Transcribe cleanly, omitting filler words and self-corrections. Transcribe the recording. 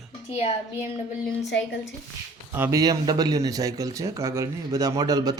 પછી આ BMW ની સાયકલ છે. આ BMW ની સાયકલ છે કાગળની, બધા મોડલ બતાવે.